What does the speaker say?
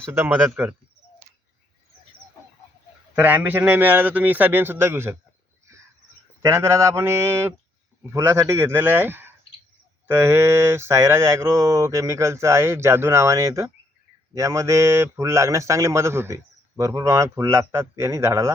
सुद्धा मदत करते. तर ॲम्बिशन नाही मिळालं तर तुम्ही इसाबियनसुद्धा घेऊ शकता. त्यानंतर आता आपण हे फुलासाठी घेतलेलं आहे. तर हे सायराज ॲग्रो केमिकलचं आहे, जादू नावाने येतं. यामध्ये फुल लागण्यास चांगली मदत होते. भरपूर प्रमाणात फुल लागतात यांनी झाडाला.